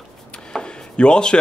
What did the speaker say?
You also